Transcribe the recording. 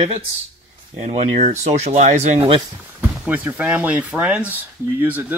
Pivots, and when you're socializing with your family and friends, you use it.